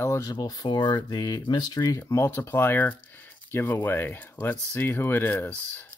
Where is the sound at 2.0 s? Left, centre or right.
Left.